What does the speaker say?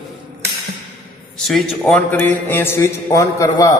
Switch on કરી. અહીંયા switch on કરવા.